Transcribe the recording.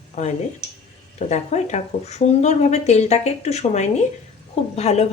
অয়েলে। তো দেখো এটা খুব সুন্দরভাবে তেলটাকে একটু সময় নিয়ে খুব ভালো।